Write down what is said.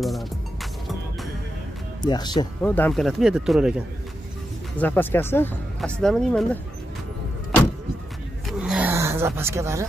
Bo'ladi. Yaxshi. O domkrat bu yerda turar ekan. Zapaskasi pastidami deymanda. Zapaskalari.